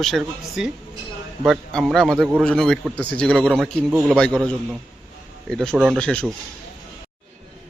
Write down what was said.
Share করতেছি, but আমরা আমাদের গরুর জন্য ওয়েট করতেছি, যেগুলো গরু আমরা কিনবো ওগুলো বাই করার জন্য। এটা শোডাউনটা শেষ হোক।